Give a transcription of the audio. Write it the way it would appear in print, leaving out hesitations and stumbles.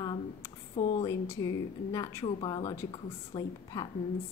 fall into natural biological sleep patterns.